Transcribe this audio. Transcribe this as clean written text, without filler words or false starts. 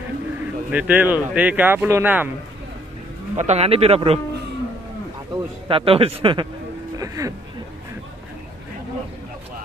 Nidil 36. Potongannya piro, Bro? 100. 100.